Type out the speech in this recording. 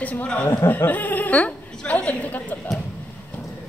てしまった。アウトにかかっちゃった。